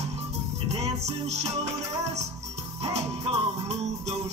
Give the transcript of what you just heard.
And dancing shoulders. Hey, come on, move those.